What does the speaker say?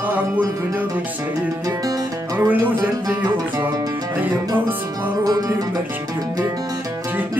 Ur bniɣ deg-s a yelli, ṛwan uzal d iyuzaḍ. A yemma ṣber ul-iw mačči kemmi, kini